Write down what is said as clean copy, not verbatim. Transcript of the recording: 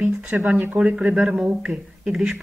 Být třeba několik liber mouky, i když.